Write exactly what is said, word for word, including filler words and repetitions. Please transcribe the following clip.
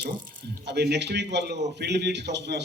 అవి next week వాళ్ళు field విజిట్స్కి వస్తున్నారు.